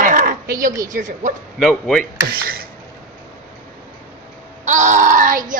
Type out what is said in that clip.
Hey, Yogi, it's your turn. What? No, wait.